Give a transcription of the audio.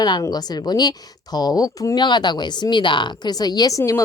것을 보니 더욱 분명하다고 했습니다. 그래서 예수님은